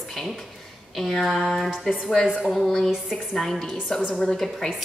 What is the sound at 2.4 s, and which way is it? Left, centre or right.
A woman's voice, centre.